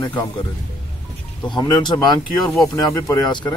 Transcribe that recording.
काम कर रहे थे। तो हमने उनसे मांग की और वो अपने आप भी प्रयास करें।